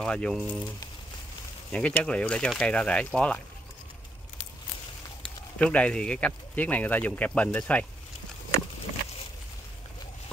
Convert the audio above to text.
Hoặc là dùng những cái chất liệu để cho cây ra rễ bó lại. Trước đây thì cái cách chiết này người ta dùng kẹp bình để xoay.